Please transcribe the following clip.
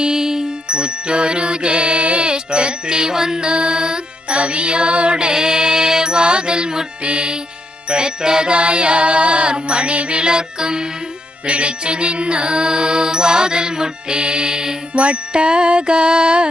ഉറ്റൊരു ജ്യേഷ്ഠത്തി വന്നു തവിയോടെ വാതിൽ മുട്ടി. പെറ്റതായാർ മണിവിളക്കും പിടിച്ചു നിന്നു വാതിൽ മുട്ടി. വട്ടക.